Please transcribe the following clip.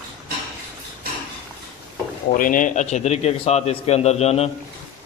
और इन्हें अच्छे तरीके के साथ इसके अंदर जो है ना।